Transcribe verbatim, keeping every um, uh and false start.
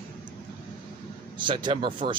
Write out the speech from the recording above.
September first.